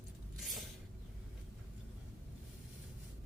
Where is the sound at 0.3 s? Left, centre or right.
Centre.